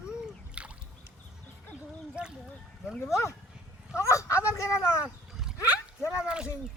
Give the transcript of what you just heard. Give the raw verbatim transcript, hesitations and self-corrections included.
ধরুন দেবো আবার কেনা না কেনা না।